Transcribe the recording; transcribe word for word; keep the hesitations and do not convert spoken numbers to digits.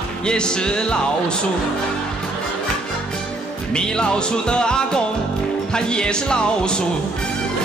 也是老鼠。米老鼠的阿公，他也是老鼠。